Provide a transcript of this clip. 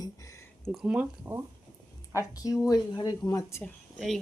ঘুমাক ও। আর Q এই ঘরে ঘুমাচ্ছে, এই।